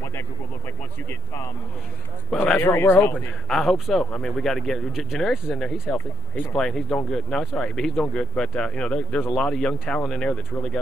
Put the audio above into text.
What that group will look like once you get. Well, that's what we're hoping. Healthy. I hope so. I mean, we got to get Janarius is in there. He's healthy. He's playing. He's doing good. No, it's all right. But he's doing good. But you know, there's a lot of young talent in there that's really got.